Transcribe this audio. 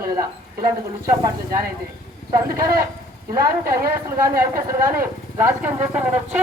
కదా ఇలాంటి లుచ్చా పార్టీలో జాయిన్ అయితే. సో అందుకనే ఇలాంటి ఐఏఎస్లు కానీ ఐపీఎస్లు కానీ రాజకీయం చేస్తే మనం వచ్చి.